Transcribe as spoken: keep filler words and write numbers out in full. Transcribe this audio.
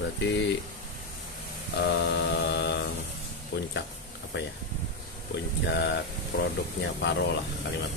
Berarti eh, puncak apa ya? Puncak produknya Paro lah kalimat.